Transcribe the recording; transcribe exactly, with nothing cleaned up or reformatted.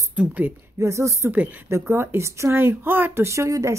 Stupid. You are so stupid. The girl is trying hard to show you that.